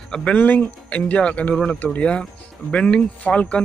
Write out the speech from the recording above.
பென்லிங் India நிறுவனத்துடைய பென்னிங் Falcon.